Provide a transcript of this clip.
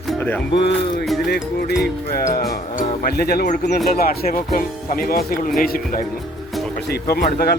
മുമ്പ് ഇതിലെ കൂടി മലിനജലം ഒഴുക്കുന്നുള്ള ആക്ഷേപമൊക്കെ സമീപവാസികൾ ഉന്നയിച്ചിട്ടുണ്ടായിരുന്നു. പക്ഷേ ഇപ്പം അടുത്ത കാലത്ത്.